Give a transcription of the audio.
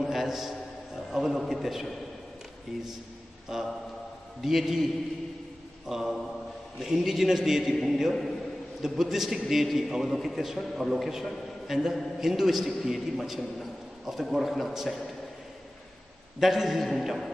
As Avalokiteshwara. He is a deity, the indigenous deity Bhumdeo, the Buddhistic deity Avalokiteshwara or Lokeshwar, and the Hinduistic deity Machindranath of the Gorakhnath sect. That is his hometown.